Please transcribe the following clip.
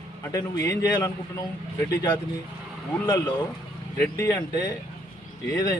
అంటే నువ్వు ఏం చేయాలనుకుంటున్నావు రెడ్డి జాతిని? ఊళ్ళల్లో రెడ్డి అంటే ఏదైనా.